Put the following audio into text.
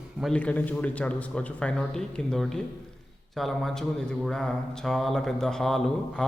మళ్ళీ ఇక్కడ నుంచి కూడా ఇచ్చాడు చూసుకోవచ్చు, పైన ఒకటి కింద ఒకటి. చాలా మంచిగా ఉంది. ఇది కూడా చాలా పెద్ద హాలు.